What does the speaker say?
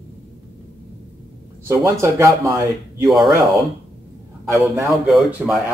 So once I've got my URL, I will now go to my